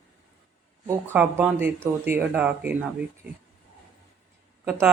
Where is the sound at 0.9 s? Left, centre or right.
Centre.